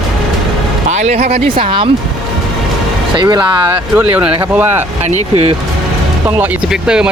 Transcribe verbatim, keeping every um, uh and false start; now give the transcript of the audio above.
ไปเลยครับคันที่ สาม ใช้เวลารวดเร็วหน่อยนะครับ เพราะว่าอันนี้คือ ต้องรอ inspector มา